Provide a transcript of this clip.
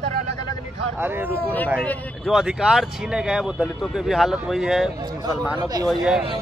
अरे रुको ना भाई, जो अधिकार छीने गए वो दलितों की भी हालत वही है, मुसलमानों की वही है।